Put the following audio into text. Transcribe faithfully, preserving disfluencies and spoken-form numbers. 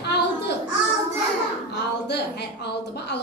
Aldı. Aldı. Aldı. Hə, aldı. Bax.